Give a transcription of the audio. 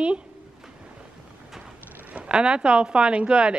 And that's all fine and good.